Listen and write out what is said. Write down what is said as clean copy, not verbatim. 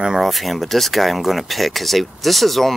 Remember offhand, but this guy I'm going to pick because this is